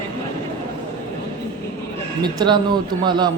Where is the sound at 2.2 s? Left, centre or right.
Centre.